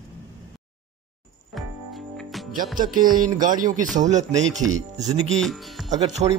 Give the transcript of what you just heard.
जब तक कि इन गाड़ियों की सहूलत नहीं थी, ज़िंदगी अगर थोड़ी।